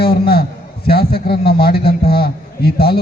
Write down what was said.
ಅವ್ರನ್ನ ಶಾಸಕರನ್ನ ಮಾಡಿದಂತಹ ಈ ತಾಲೂಕು.